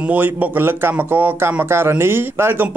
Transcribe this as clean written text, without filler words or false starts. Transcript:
មួយបុគ្គលិកកម្មករកម្មការិនីដែលកំ